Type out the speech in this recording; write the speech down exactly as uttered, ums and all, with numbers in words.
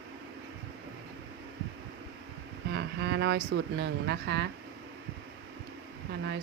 ฮานอยสูตรหนึ่งนะคะ ฮานอย